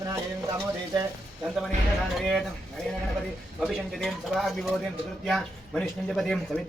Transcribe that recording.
కామోదేత దంతమనేన సాధయేత్ Nayana Ganapati భవిష్యంచతీం సభాగ్నిబోధిం చతుర్థ్యా మనుష్యంచపతిం.